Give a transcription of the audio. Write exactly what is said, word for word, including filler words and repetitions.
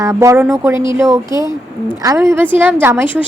বরণও করে নিল ওকে। আমি ভেবেছিলাম জামাই ষষ্ঠী।